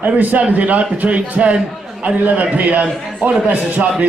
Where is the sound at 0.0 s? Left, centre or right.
Right.